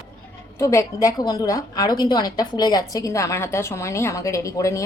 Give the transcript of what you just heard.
তো দেখো বন্ধুরা, আরও কিন্তু অনেকটা ফুলে যাচ্ছে, কিন্তু আমার হাতে আর সময় নেই, আমাকে রেডি করে নিয়ে।